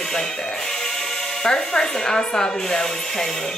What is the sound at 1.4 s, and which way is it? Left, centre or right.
Speech, centre.